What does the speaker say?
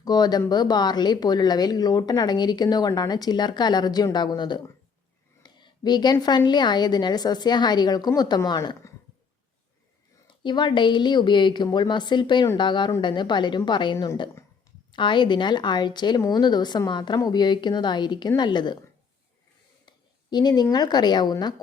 ഗോതമ്പ്, barley പോലുള്ളവയിൽ gluten അടങ്ങിയിരിക്കുന്നതുകൊണ്ടാണ് ചിലർക്ക് allergy ഉണ്ടാകുന്നത്. വീഗൻ ഫ്രണ്ട്ലി ആയതിനാൽ സസ്യാഹാരികൾക്കും ഉത്തമമാണ്. ഇവ ഡെയിലി ഉപയോഗിക്കുമ്പോൾ മസിൽ പെയിൻ ഉണ്ടാകാറുണ്ടെന്ന് പലരും പറയുന്നുണ്ട്. ആയതിനാൽ ആഴ്ചയിൽ 3 ദിവസം മാത്രം ഉപയോഗിക്കുന്നതായിരിക്കും നല്ലത്. ഇനി നിങ്ങൾക്കറിയാവുന്ന